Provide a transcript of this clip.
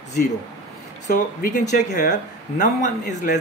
0. So we can check here, num1 is less